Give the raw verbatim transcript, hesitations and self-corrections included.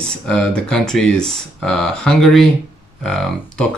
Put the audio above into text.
Uh, the country is uh, Hungary. Um, talk.